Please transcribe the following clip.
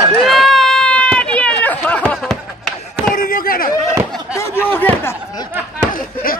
Lord, yellow. Oh, did you get that? Did you get that?